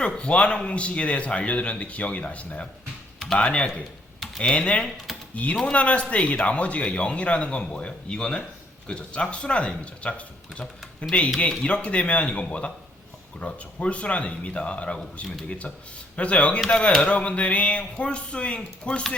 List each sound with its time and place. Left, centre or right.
0.0 s speech: left